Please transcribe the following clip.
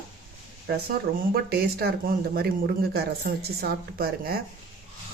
ரசம் ரொம்ப டேஸ்ட்டாக இருக்கும். இந்த மாதிரி முருங்கைக்காய் ரசம் வச்சு சாப்பிட்டு பாருங்கள்.